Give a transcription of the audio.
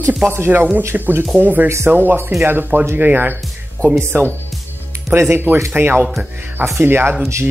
Que possa gerar algum tipo de conversão, o afiliado pode ganhar comissão. Por exemplo, hoje está em alta, afiliado de